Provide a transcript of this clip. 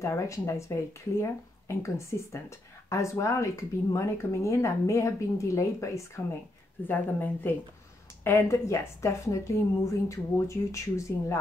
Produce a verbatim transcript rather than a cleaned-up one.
Direction that is very clear and consistent. As well, it could be money coming in that may have been delayed, but it's coming. So that's the main thing. And yes, definitely moving towards you, choosing love.